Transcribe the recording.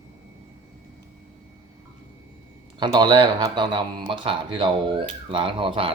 ขั้นตอนแรกนะครับ เรานำมะขามที่เราล้างทำความสะอาด